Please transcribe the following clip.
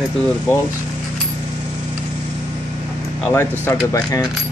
To do the bolts. I like to start it by hand.